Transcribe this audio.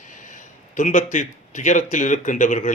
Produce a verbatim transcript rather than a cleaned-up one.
துன்பத்தில் துயரத்தில் இருக்கின்றவர்கள்.